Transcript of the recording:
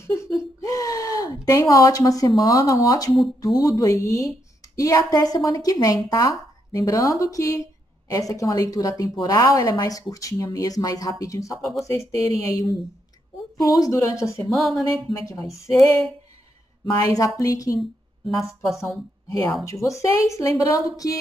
Tenha uma ótima semana, um ótimo tudo aí. E até semana que vem, tá? Lembrando que essa aqui é uma leitura temporal, ela é mais curtinha mesmo, mais rapidinho, só para vocês terem aí um plus durante a semana, né? Como é que vai ser. Mas apliquem na situação real de vocês. Lembrando que